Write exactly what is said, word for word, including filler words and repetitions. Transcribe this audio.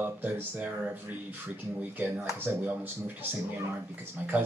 I was there every freaking weekend. And like I said, we almost moved to Saint Leonard because my cousin.